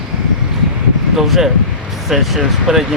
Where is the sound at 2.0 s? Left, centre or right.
Centre.